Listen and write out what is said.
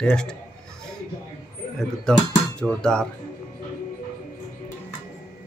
Test एकदम जोरदार।